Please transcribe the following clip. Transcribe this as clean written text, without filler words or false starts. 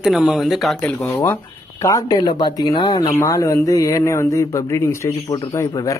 நம்ம வந்து காக்டெயிலுக்கு வருவோம். காக்டெயிலில் பார்த்தீங்கன்னா நம்ம ஆள் வந்து ஏற்கனவே வந்து இப்போ ப்ரீடிங் ஸ்டேஜ் போட்டிருக்கோம். இப்போ.